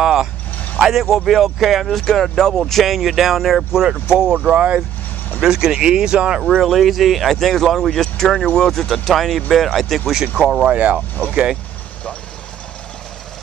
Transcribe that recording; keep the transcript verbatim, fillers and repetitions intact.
Uh, I think we'll be okay. I'm just gonna double chain you down there, put it in four-wheel drive. I'm just gonna ease on it real easy. I think as long as we just turn your wheels just a tiny bit, I think we should call right out, okay?